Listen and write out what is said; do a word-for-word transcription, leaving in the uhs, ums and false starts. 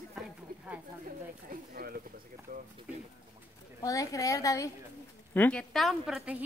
Ay, puta, esa. ¿Podés creer, David? ¿Mm? Que tan protegido.